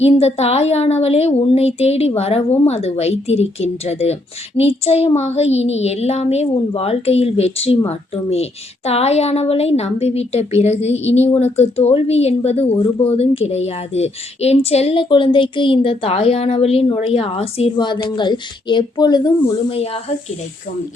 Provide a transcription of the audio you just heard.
இந்த தாயானவளே உன்னை தேடி வரவும் அது வைத்திருக்கின்றது. நிச்சயமாக இனி எல்லாமே உன் வாழ்க்கையில் வெற்றி மட்டுமே. தாயானவளை நம்பிவிட்ட பிறகு இனி உனக்கு தோல்வி என்பது ஒருபோதும் கிடையாது. என் செல்ல குழந்தைக்கு இந்த தாயானவளினுடைய ஆசீர்வாதங்கள் எப்பொழுதும் முழுமையாக கிடைக்கும்.